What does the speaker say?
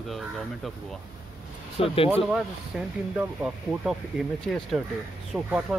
The government of Goa. So ball was sent in the court of MHA yesterday. So what was